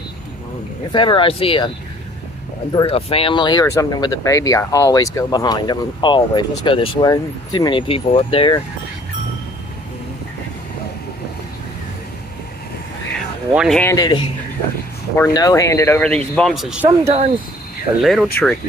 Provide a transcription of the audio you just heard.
If ever I see a family or something with a baby, I always go behind them. Always. Let's go this way. Too many people up there. One-handed or no-handed over these bumps is sometimes a little tricky.